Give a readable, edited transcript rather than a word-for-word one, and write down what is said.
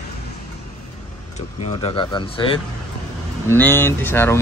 Joknya udah cotton seat. Ini di sarung.